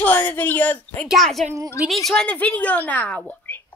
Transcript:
To end the video, guys. We need to end the video now.